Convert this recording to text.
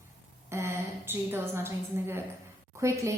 Czyli to oznacza nic innego jak quickly.